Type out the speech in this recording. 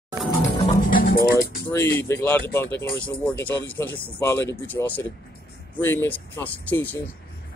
Part 3, Big Elijah Bond Declaration of War against all these countries for violating breach of all said agreements, constitutions.